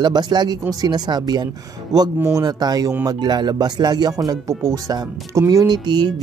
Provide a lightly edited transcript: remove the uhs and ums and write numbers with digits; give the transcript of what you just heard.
Labas. Lagi kong sinasabi yan, wag muna tayong maglalabas. Lagi ako nagpo-post sa community.